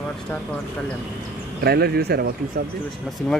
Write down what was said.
Power star Pawan Kalyan. Trailer చూసారా Vakeel Saab? Cinema.